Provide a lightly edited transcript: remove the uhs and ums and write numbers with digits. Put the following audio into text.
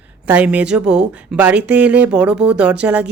তাই মেজ বউ বাড়িতে এলে বড় বউ দরজা লাগিয়ে।